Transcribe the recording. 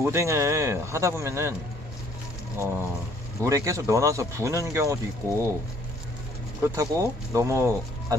로딩을 하다 보면은 물에 계속 넣어놔서 부는 경우도 있고, 그렇다고 너무 안